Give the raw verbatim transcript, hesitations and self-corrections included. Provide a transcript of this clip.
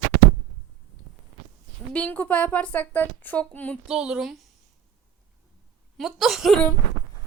Bin kupa yaparsak da çok mutlu olurum. Mutlu olurum.